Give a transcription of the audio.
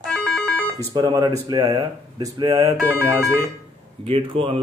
इस पर हमारा डिस्प्ले आया। डिस्प्ले आया तो हम यहाँ से गेट को।